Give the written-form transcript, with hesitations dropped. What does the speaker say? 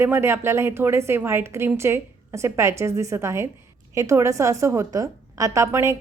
मध्ये आपल्याला हे थोडेसे व्हाईट क्रीमचे असे पॅचेस दिसत आहेत. हे थोडंसं असं होतं. आता आपण एक